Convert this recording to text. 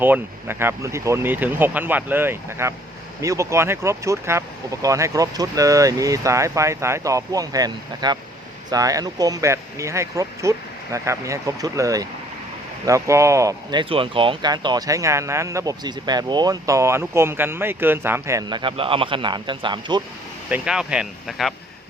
ทนนะครับ รุ่นที่ทนมีถึง 6,000 วัตต์เลยนะครับ มีอุปกรณ์ให้ครบชุดครับ อุปกรณ์ให้ครบชุดเลย มีสายไฟสายต่อพ่วงแผ่นนะครับ สายอนุกรมแบตมีให้ครบชุดนะครับ มีให้ครบชุดเลย แล้วก็ในส่วนของการต่อใช้งานนั้นระบบ 48 โวลต์ต่ออนุกรมกันไม่เกิน 3 แผ่นนะครับ แล้วเอามาขนานกัน 3 ชุดเป็น 9 แผ่นนะครับ